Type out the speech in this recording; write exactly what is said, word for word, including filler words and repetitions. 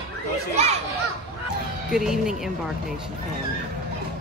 Good evening, Embark Nation family.